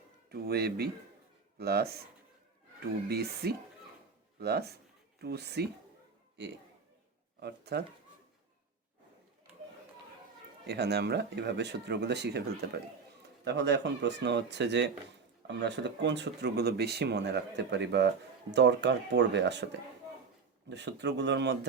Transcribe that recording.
Two a b plus two b c plus two c a। অর্থাৎ এখানে আমরা এভাবে সূত্রগুলো শিখে ফেলতে পারি। তাহলে এখন প্রশ্ন হচ্ছে যে আমরা আসলে কোন সূত্রগুলো বেশি মনে রাখতে পারি বা দরকার পড়বে আসলে? তো সূত্রগুলোর মধ্যে।